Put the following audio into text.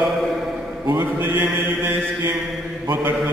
У Вифлеємі юдейськім, бо так.